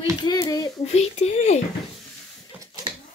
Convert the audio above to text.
We did it. We did it.